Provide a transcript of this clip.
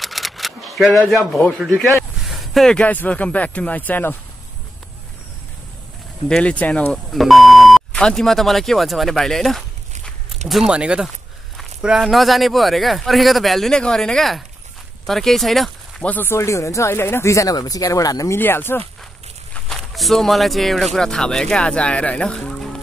चला जा भोसडी के। Hey guys, welcome back to my channel, daily channel. अन्तिममा त मलाई के भन्छ भने भाइले होइन, जाउँ भनेको त पुरा नजाने पो अरे क्या, अर्को त भ्यालु नै गरेन क्या। तर केही छैन, मसँग सोल्टी हुनुहुन्छ अहिले होइन, दुईजना भएपछि क्यारेबाट हान्न मिलिहाल्छ। सो मलाई चाहिँ एउटा कुरा थाहा भयो क्या आज आएर होइन।